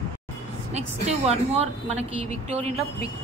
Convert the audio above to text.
Next one more మనకి విక్టోరియన్లో big.